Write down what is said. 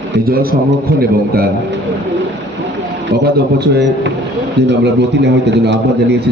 এই জল সংরক্ষণ এবং তার অবাধ অপচয়ে যেন আমরা ব্রতী না হই, তার জন্য আহ্বান জানিয়েছি।